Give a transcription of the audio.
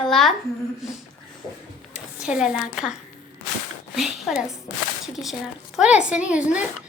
Lan. Kelelaka. Poyraz. Çekil şeyler. Poyraz, senin yüzünü.